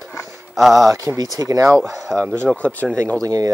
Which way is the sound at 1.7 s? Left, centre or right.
Centre.